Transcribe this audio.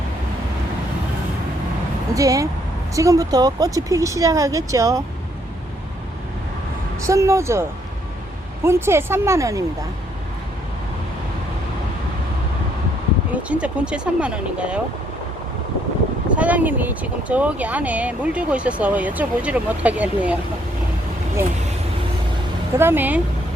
이제 지금부터 꽃이 피기 시작하겠죠. 선로즈 분채 3만원입니다. 이거 진짜 분채 3만원인가요? 사장님이 지금 저기 안에 물 주고 있어서 여쭤보지를 못하겠네요. 예. 그 다음에